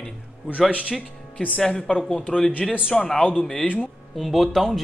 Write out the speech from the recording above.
O joystick, que serve para o controle direcional do mesmo, um botão de